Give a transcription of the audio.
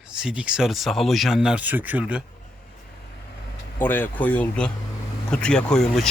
Sidik sarısı halojenler söküldü. Oraya koyuldu. Kutuya koyuldu.